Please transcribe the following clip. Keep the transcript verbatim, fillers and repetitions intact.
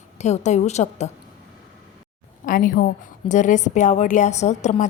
ठेवता येऊ शकतं. आणि हो, जर रेसिपी आवडली असेल तर माझ्या.